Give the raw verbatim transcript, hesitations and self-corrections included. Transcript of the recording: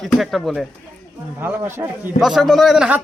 কিছু একটা বলে। ভালোবাসা আর কি। দর্শক বন্ধুরা, এদের হাত।